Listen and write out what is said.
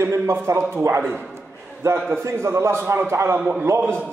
مِمَّا افْتَرَضْتُهُ عَلَيْهِ. That the things that Allah subhanahu wa ta'ala loves.